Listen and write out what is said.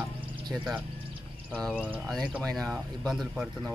చేత అనేకమైన ఇబ్బందులు పడుతున్న.